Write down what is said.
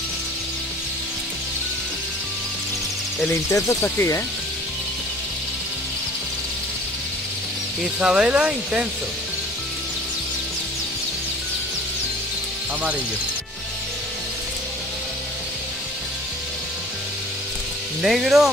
El intenso está aquí, ¿eh? Isabela, intenso. Amarillo. Negro.